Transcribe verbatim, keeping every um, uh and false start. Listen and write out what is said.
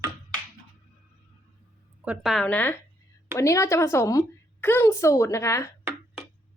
ขวดเปล่านะ วันนี้เราจะผสมครึ่งสูตรนะคะ